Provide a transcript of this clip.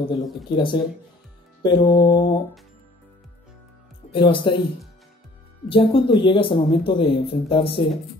De lo que quiere hacer, pero hasta ahí. Ya cuando llegas al momento de enfrentarse